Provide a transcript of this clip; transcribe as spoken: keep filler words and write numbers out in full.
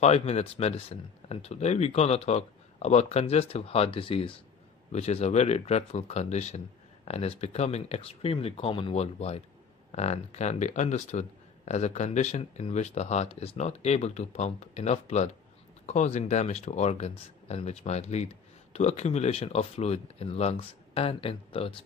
five Minutes Medicine, and today we're gonna talk about congestive heart disease, which is a very dreadful condition and is becoming extremely common worldwide, and can be understood as a condition in which the heart is not able to pump enough blood, causing damage to organs and which might lead to accumulation of fluid in lungs and in third space.